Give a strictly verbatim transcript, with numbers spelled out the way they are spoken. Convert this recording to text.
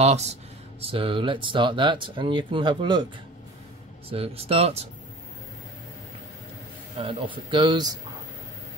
So let's start that and you can have a look. So start, and off it goes.